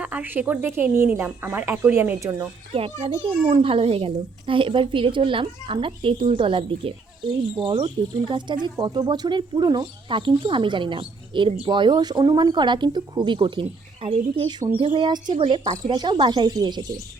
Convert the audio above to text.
আর শেকড় দেখে নিয়ে নিলাম আমার অ্যাকোরিয়ামের জন্য। ক্যাঁকড়া দেখে মন ভালো হয়ে গেল, তাই এবার ফিরে চললাম আমরা তেঁতুলতলার দিকে। এই বড় তেঁতুল গাছটা যে কত বছরের পুরনো তা কিন্তু আমি জানি না, এর বয়স অনুমান করা কিন্তু খুবই কঠিন। আর এদিকে সন্ধে হয়ে আসছে বলে পাখিরা সব বাসায় ফিরে এসেছে।